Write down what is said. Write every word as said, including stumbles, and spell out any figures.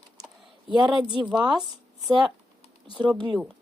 Я ради вас це зроблю.